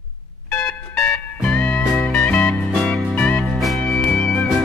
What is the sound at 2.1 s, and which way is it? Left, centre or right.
Music, left.